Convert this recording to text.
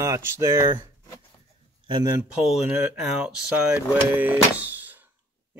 Notch there, and then pulling it out sideways.